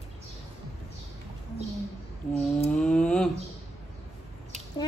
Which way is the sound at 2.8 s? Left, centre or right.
Centre.